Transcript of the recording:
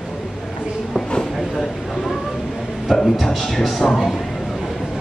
But we touched her song.